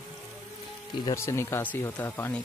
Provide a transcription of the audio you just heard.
इधर से निकासी होता है पानी।